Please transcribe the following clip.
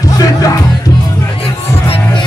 Sit down.